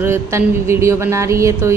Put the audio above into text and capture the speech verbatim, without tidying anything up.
Tanvi video बना रही है तो।